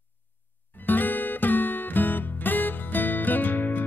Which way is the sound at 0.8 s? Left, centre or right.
Left.